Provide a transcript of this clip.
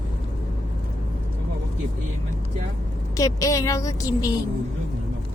เขาบอกว่าเก็บเองนะจ๊ะ เก็บเองแล้วก็กินเอง โอ้โหเรื่องเหมือนแบบ